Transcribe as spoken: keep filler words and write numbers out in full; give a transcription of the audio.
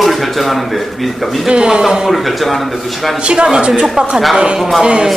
후보를 결정하는데, 그러니까 민주통합당 후보를 결정하는데도 시간이 시간이 좀 촉박한데, 야권 통합하면서. 네.